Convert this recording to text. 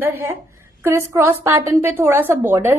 है, criss cross pattern पे थोड़ा सा बॉर्डर।